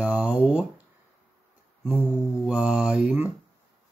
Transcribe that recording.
Muaim.